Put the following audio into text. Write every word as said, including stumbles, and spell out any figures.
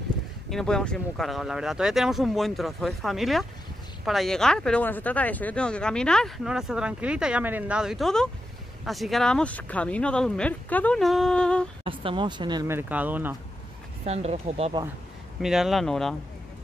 Y no podemos ir muy cargados, la verdad. Todavía tenemos un buen trozo de familia para llegar, pero bueno, se trata de eso. Yo tengo que caminar, Nora está tranquilita, ya ha merendado y todo. Así que ahora vamos camino del Mercadona. Estamos en el Mercadona. Está en rojo, papá. Mirad la Nora.